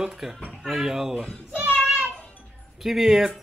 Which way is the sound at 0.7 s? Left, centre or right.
Centre.